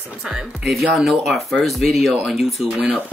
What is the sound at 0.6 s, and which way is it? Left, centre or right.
A woman's voice, centre.